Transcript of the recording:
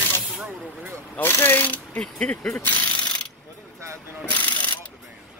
Off the road over here. Okay. Well, the tire's been on that since I bought the van.